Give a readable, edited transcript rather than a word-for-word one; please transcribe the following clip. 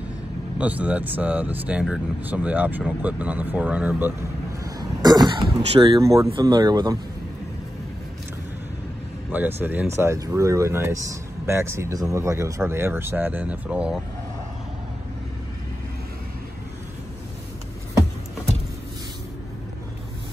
Most of that's the standard and some of the optional equipment on the 4Runner, but I'm sure you're more than familiar with them. Like I said, the inside's really, really nice. Back seat doesn't look like it was hardly ever sat in, if at all.